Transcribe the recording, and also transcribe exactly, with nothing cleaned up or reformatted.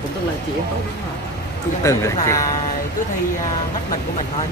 Cũng từng là chị em tốt đúng không ạ? Cũng từng là chị. Cứ thi hết mình của mình thôi.